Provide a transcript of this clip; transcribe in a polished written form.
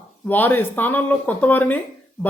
వారి స్థానాల్లో కొత్త వారిని.